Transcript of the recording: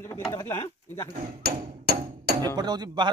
ଏପଟେ ହଉଛି ବାହାର।